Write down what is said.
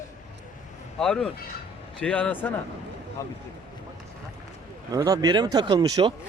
Harun, şeyi arasana. Mehmet abi, bir yere mi takılmış o?